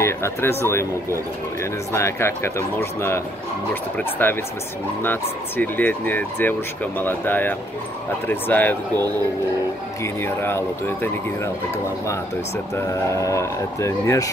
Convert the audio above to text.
Отрезала ему голову. Я не знаю, как это можно, можете представить, 18-летняя девушка молодая отрезает голову генералу. То есть это не генерал, это глава. То есть это не.